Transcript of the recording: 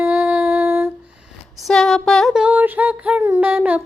శాపదోషఖండన.